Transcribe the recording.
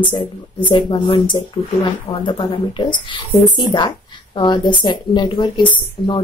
Z11, Z22 and all the parameters, you will see that the network is not